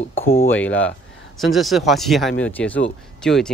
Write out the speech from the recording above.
枯萎了，甚至是花期还没有结束就已经。